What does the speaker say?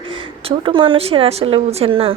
ছোট মানুষের আসলে বুঝেন না।